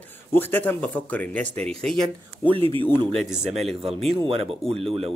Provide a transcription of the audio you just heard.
واختتم: بفكر الناس تاريخيا، واللي بيقولوا ولاد الزمالك ظالمينه، وأنا بقول لولا.